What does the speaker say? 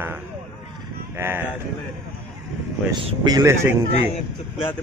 Wis pilih sing ndi.